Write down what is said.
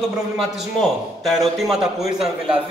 Τον προβληματισμό. Τα ερωτήματα που ήρθαν δηλαδή.